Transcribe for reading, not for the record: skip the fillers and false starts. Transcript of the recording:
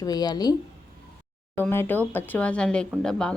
వేయాలి. టొమాటో పచ్చివాసన లేకుండా బాగా.